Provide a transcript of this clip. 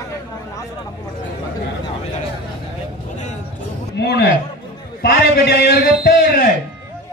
3 Paraipatti அணியினருக்கு third right.